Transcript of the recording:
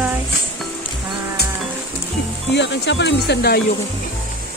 Guys. Iya kan, siapa yang bisa dayung?